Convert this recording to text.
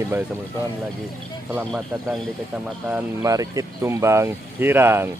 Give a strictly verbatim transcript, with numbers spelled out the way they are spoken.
Bayu Samuson lagi. Selamat datang di Kecamatan Marikit Tumbang Hirang.